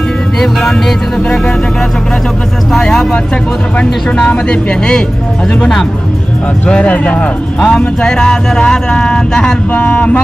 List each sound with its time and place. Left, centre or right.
0.4 s music: centre
2.7 s speech: centre
4.2 s speech: left
6.6 s speech: left
9.7 s speech: left